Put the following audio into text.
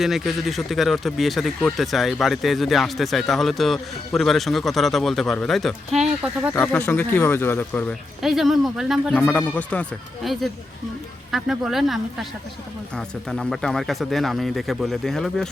জেনে কেউ যদি সত্যিকারের অর্থে বিয়ে শাদী করতে চায়, বাড়িতে যদি আসতে চায়, তাহলে তো পরিবারের সঙ্গে কথাবার্তা বলতে পারবে, তাই তো? হ্যাঁ, কথাবার্তা বলবো, তো আপনার সঙ্গে হ্যাঁ। কিভাবে যোগাযোগ করবে? এই যে আমার মোবাইল নাম্বার। নাম্বারটা মুখস্থ আছে? এই যে আপনি বলেন, আমি তার সাথে সাথে বলবো। আচ্ছা, তার নাম্বারটা আমার কাছে দেন, আমি দেখে বলে দিই। হ্যালো।